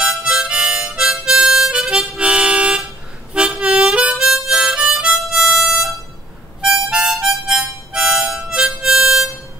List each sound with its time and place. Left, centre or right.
0.0 s harmonica: centre